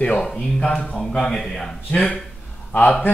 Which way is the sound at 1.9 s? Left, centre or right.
Left.